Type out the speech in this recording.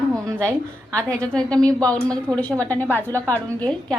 होऊन जाईल. आता ह्याच्यात मी बाउलमध्ये थोडेसे वाटाणे बाजूला काढून घेईल की.